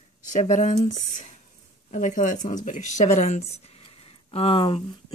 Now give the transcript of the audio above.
Chevrons. I like how that sounds better. Chevrons.